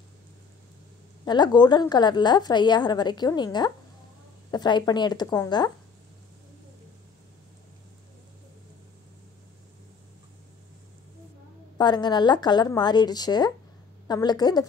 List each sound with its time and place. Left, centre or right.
1.2 s a woman's voice: centre
11.8 s a woman's voice: centre